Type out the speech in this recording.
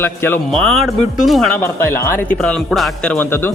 ಕೆಲವು ಮಾಡಿಬಿಟ್ಟು ಹಣ ಬರ್ತಾ ಇಲ್ಲ. ಆ ರೀತಿ ಪ್ರಾಬ್ಲಮ್ ಕೂಡ ಆಗ್ತಾ ಇರುವಂಥದ್ದು.